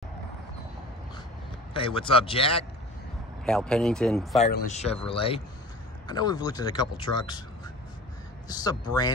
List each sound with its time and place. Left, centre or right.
1.7 s a man's voice: centre
3.4 s speech: centre
4.4 s a man's voice: left